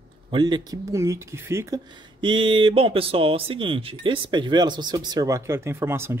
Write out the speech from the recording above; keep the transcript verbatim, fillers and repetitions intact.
Olha que bonito que fica. E, bom, pessoal, é o seguinte, esse pé de vela, se você observar aqui, olha, tem informação.